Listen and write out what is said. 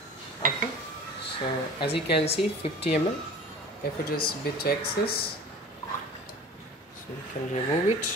Okay, so as you can see, 50 ml. If it is bit excess, so you can remove it.